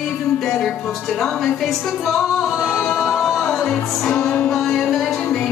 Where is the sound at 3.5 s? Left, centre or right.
Centre.